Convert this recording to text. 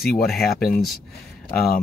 See what happens.